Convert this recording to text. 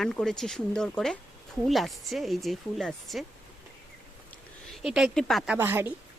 করেছি সুন্দর করে, ফুল আসছে, এই যে ফুল আসছে। এটা একটি পাতাবাহারি।